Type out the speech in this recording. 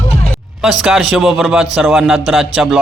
नमस्कार, शुभप्रभात सर्वांना. तर आजच्या ब्लॉग.